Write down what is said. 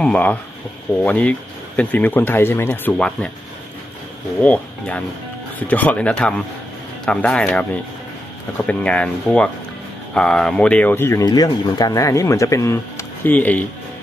เหรอโอ้โหอันนี้เป็นฝีมือคนไทยใช่ไหมเนี่ยสุวัฒน์เนี่ย โอ้ยานสุดยอดเลยนะทำได้นะครับนี่ แล้วก็เป็นงานพวก โมเดลที่อยู่ในเรื่องอีกเหมือนกันนะอันนี้เหมือนจะเป็นที่ไอ